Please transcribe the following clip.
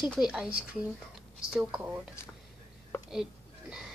Basically ice cream, still cold. It.